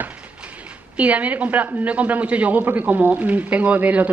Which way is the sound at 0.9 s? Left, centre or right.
Centre.